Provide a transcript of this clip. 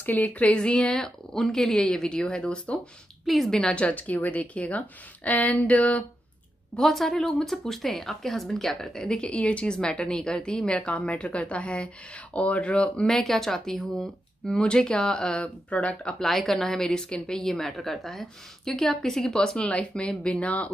के लिए क्रेजी हैं उनके लिए ये वीडियो है दोस्तों, प्लीज़ बिना जज किए हुए देखिएगा। एंड बहुत सारे लोग मुझसे पूछते हैं आपके हस्बैंड क्या करते हैं। देखिए ये चीज़ मैटर नहीं करती, मेरा काम मैटर करता है और मैं क्या चाहती हूँ, मुझे क्या प्रोडक्ट अप्लाई करना है मेरी स्किन पे, ये मैटर करता है। क्योंकि आप किसी की पर्सनल लाइफ में बिना